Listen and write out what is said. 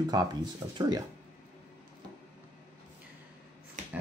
Copies of Turia.